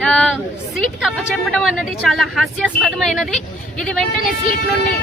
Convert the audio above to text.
Seat అప్పచెప్పడం అన్నది చాలా హాస్యాస్పదమైనది. ఇది వెంటనే సీట్ నుండి